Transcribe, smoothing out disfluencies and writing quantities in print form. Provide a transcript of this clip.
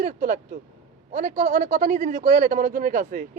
বিরক্ত লাগতো, অনেক অনেক কথা নিজে নিজে কয়ে লাইতাম অনেকজনের কাছে।